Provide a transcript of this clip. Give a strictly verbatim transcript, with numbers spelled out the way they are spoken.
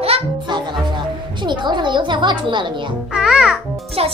彩彩老师，是你头上的油菜花出卖了你。啊！小。